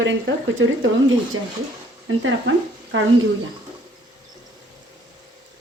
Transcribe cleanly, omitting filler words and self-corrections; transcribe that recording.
पर्यंत कचोरी तळून घ्यायची आहे. नंतर आपण काढून घेऊया.